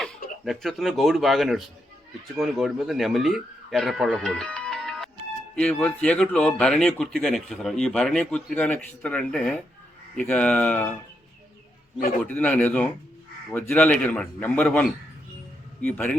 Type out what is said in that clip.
నక్షత్రంలో గౌడు బాగా నడుస్తుంది. పిచ్చుకొని గౌడు మీద నెమలి, ఎర్ర పళ్ళ కోడి. ఈ చీకట్లో భరణీ కృత్తిక నక్షత్రం. ఈ భరణీ కృత్తిక నక్షత్రం అంటే ఇక మీకు ఒకటిది నాకు నిజం, వజ్రాలు అనమాట నెంబర్ 1. ఈ భరణి.